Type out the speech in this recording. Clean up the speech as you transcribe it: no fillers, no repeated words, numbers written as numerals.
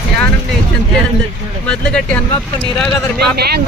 ಯಾ ನಮ್ನೆ ಐತಿ ಅಂತ ಹೇಳಂದ್. ಮೊದ್ಲಗಟ್ಟಿ ಹನುಮಪ್ಪ ನೀರಾಗ ಅದ್ರ.